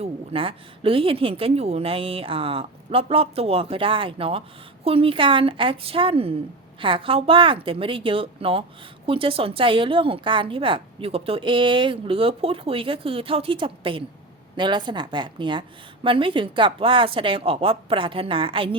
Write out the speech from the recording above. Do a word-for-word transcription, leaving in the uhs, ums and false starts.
อยู่นะ หรือเห็นเห็นกันอยู่ในอารอบๆตัวก็ได้เนาะคุณมีการ action หาเขาบ้างแต่ไม่ได้เยอะเนาะคุณจะสนใจเรื่องของการที่แบบอยู่กับตัวเองหรือพูดคุยก็คือเท่าที่จำเป็นในลักษณะแบบนี้มันไม่ถึงกับว่าแสดงออกว่าปรารถนา I.